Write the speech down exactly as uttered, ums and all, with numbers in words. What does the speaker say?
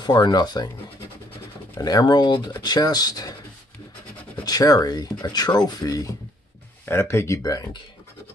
Far nothing. An emerald, a chest, a cherry, a trophy, and a piggy bank.